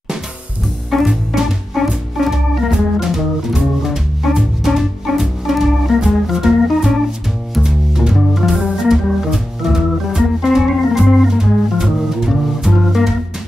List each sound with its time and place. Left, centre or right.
0.8 s music: centre
1.8 s organ: centre
4.2 s music: centre
4.6 s organ: centre
7.6 s music: centre
8.1 s organ: centre
11.3 s music: centre